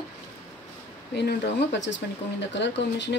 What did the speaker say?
வேணுன்றவங்க பர்ச்சேஸ் பண்ணிக்கோங்க. இந்த கலர் காம்பினேஷனே.